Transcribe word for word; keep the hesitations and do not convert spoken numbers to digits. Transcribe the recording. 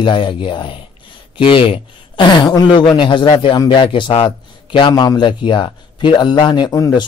दिलाया गया है कि उन लोगों ने हज़रत अम्बिया के साथ क्या मामला किया। फिर अल्लाह ने उन।